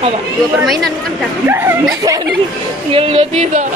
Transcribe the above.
Apa? Dua permainan bukan, Kak? Bukan. Tinggal dua sisa.